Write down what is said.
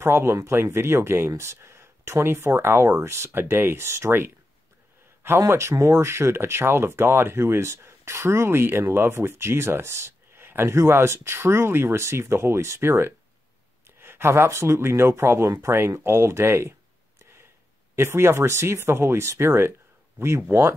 problem playing video games 24 hours a day straight, how much more should a child of God who is truly in love with Jesus and who has truly received the Holy Spirit have absolutely no problem praying all day? If we have received the Holy Spirit, we want